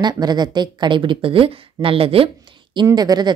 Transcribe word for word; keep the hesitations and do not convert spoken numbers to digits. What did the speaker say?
விரதத்தை கடைபிடிப்பது நல்லது. இந்த விரதத்தை.